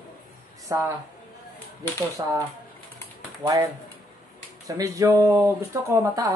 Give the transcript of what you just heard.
sa dito sa wire. So medyo gusto ko mataas.